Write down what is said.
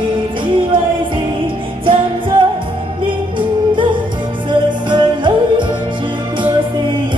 只為是站在念得實實裏，說過是。